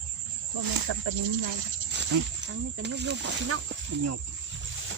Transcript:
บ่แม่นสัมปนินไง ทางนี้ก็ยุบๆ พี่น้อง ยุบ